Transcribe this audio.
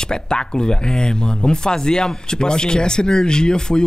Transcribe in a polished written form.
Espetáculo, velho. É, mano. Vamos fazer, tipo assim. Eu acho que essa energia foi